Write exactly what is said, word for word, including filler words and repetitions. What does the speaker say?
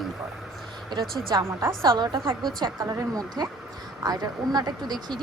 করা। এটা হচ্ছে জামাটা, সালোয়ারটা থাকবে হচ্ছে এক কালারের মধ্যে। আর এটার ওড়নাটা একটু দেখিয়ে দিই।